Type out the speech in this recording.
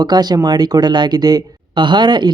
ಅವಕಾಶ ಮಾಡಿಕೊಡಲಾಗಿದೆ. ಆಹಾರ.